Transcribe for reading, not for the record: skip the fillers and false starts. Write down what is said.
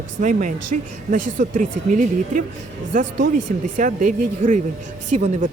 Найменший на 630 мл за 189 гривень. Всі вони в